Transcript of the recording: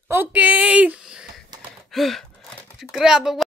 Okay. Grab a.